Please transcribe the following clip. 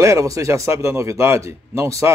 Galera, você já sabe da novidade? Não sabe?